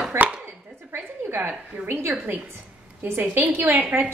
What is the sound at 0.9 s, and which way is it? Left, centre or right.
A woman's voice, right.